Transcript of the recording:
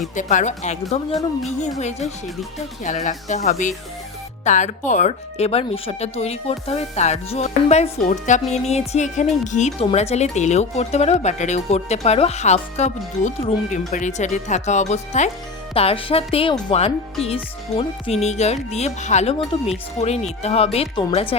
নিতে পারো, একদম যেন মিহি হয়ে যায় সেদিকটা খেয়াল রাখতে হবে। তারপর এবার মিক্সচারটা তৈরি করতে হবে। তার জন্য 1/4 কাপ নিয়ে নিয়েছি এখানে ঘি। তোমরা চাইলে তেলেও করতে পারো, বাটারেও করতে পারো। হাফ কাপ দুধ রুম টেম্পারেচারে থাকা অবস্থায়, তার সাথে 1 টিস্পুন ভিনিগার দিয়ে ভালো মতো মিক্স করে নিতে হবে। তোমরা চাইলে